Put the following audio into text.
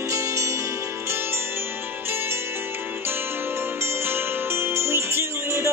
We do it.